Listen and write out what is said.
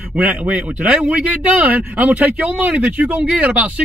Today when we get done, I'm going to take your money that you're going to get about